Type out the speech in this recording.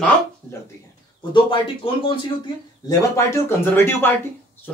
चुनाव लड़ती है। वो दो पार्टी कौन कौन सी होती है? लेबर पार्टी और कंजर्वेटिव पार्टी।